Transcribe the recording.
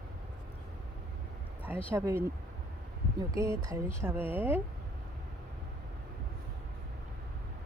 달샤벳, 요게 달샤벳.